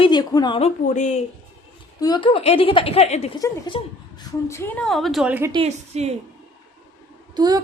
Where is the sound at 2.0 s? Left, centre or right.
Centre.